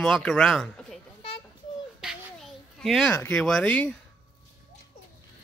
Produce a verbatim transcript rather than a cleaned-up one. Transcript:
Walk around. Okay. Yeah. Okay, Weddy?